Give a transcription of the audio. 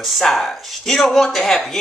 Massaged. He don't want the happy